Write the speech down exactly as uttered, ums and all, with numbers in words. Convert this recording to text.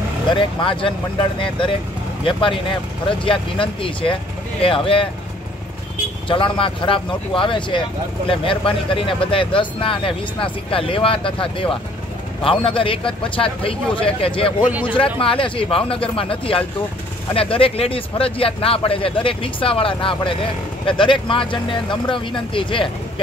દરેક મહાજન મંડળને, દરેક વેપારીને ફરજિયાત વિનંતી છે કે હવે ચલણમાં ખરાબ નોટું આવે છે એટલે મહેરબાની કરીને બધાએ દસના અને વીસના સિક્કા લેવા તથા દેવા. ભાવનગર એક જ પછાત થઈ ગયું છે કે જે ઓલ ગુજરાતમાં હાલે છે એ ભાવનગરમાં નથી હાલતું, અને દરેક લેડીઝ ફરજિયાત ના પડે છે, દરેક રિક્ષાવાળા ના પડે છે. એટલે દરેક મહાજનને નમ્ર વિનંતી છે કે.